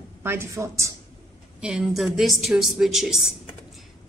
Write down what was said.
by default. And these two switches.